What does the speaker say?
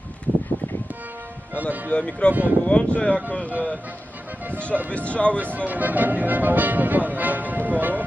Ja na chwilę mikrofon wyłączę, jako że wystrzały są takie mało wskazane dla mikrofonu.